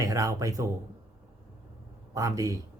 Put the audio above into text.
เราไปสู่ความดี